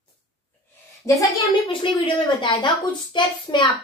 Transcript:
जैसा कि हमने पिछले वीडियो में बताया था, कुछ स्टेप्स मैं।